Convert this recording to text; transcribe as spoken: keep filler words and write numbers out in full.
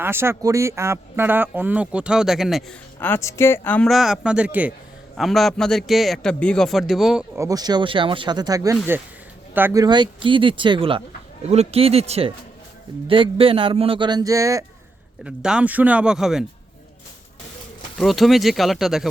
আশা করি আপনারা অন্য কোথাও দেখেন নাই। আজকে আমরা আপনাদেরকে আমরা আপনাদেরকে একটা বিগ অফার দিব। অবশ্যই অবশ্যই আমার সাথে থাকবেন যে তাকবীর ভাই কি দিচ্ছে, এগুলা এগুলো কি দিচ্ছে দেখবেন আর মনে করেন যে দাম শুনে অবাক হবেন। প্রথমে যে কালারটা দেখাবো।